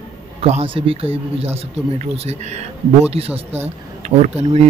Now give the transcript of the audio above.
कहाँ से भी कहीं भी जा सकते हो मेट्रो से, बहुत ही सस्ता है और कन्वीनियंट।